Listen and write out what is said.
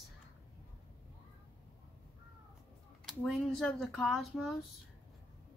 Wings of the Cosmos.